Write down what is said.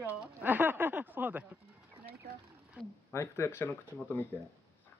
そうだよ。マイクと役者の口元見て。